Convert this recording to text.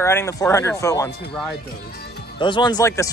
Riding the 400-foot ones. To ride those. Those ones like the